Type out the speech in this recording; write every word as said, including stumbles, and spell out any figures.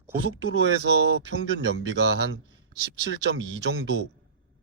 고속도로에서 평균 연비가 한 십칠 점 이 정도.